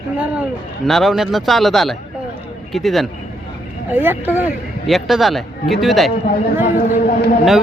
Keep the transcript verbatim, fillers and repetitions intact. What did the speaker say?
नरवण्यातनं चालत आलाय. किती जण? एकटं आलाय. कितवीत आहे? नवी.